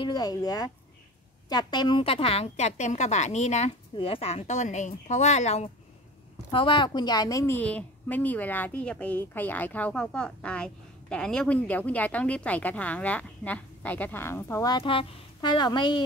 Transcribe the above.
เรื่อยๆเหลือ จากเต็มกระถางจากเต็มกระบะนี้นะเหลือ3ต้นเองเพราะว่าคุณยายไม่มีเวลาที่จะไปขยายเขาเขาก็ตายแต่อันนี้เดี๋ยวคุณยายต้องรีบใส่กระถางแล้วนะใส่กระถางเพราะว่าถ้าเราไม่